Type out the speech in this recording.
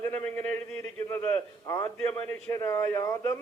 വചനം ഇങ്ങനെ എഴുതിയിരിക്കുന്നത്, ആദ്യ മനുഷ്യനായ ആദം.